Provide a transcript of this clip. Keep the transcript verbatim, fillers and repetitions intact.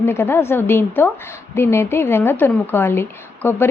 ఉంది కదా, సో దీంతో దీన్ని అయితే ఈ విధంగా తురుముకోవాలి. కొబ్బరి.